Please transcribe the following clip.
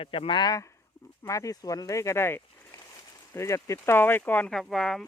จะมาที่สวนเลยก็ได้ หรือจะติดต่อไว้ก่อนครับว่า